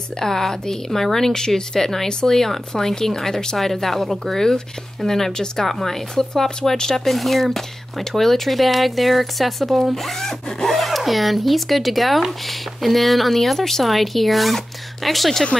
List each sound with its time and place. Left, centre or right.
0.2 s speech: centre
7.1 s speech: centre